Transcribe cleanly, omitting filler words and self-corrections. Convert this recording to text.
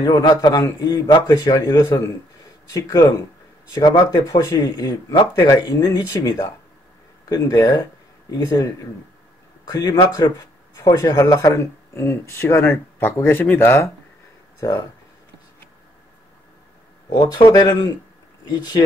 요 나타난 이 마크 시간, 이것은 지금 시간 막대 표시 이 막대가 있는 위치입니다. 그런데 이것을 클릭 마크를 표시하려고 하는 시간을 바꾸겠습니다. 자, 5초 되는 위치에.